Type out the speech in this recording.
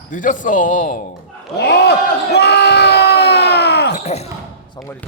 늦었어. 와! 성건이.